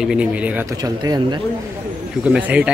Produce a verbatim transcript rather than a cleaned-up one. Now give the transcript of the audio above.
भी नहीं मिलेगा। तो चलते हैं अंदर, क्योंकि मैं सही टाइम।